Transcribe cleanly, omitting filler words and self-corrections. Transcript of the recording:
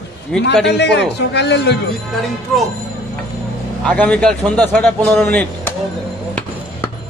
Meat cutting pro. সকালে লইব। Meat cutting pro. আগামীকাল সন্ধ্যা 6টা 15 মিনিট।